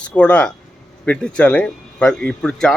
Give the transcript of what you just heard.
కూడా పెట్టించాలి. ఇప్పుడు.